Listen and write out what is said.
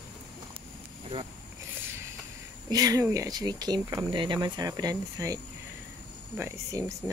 We actually came from the Damansara Perdana side, but it seems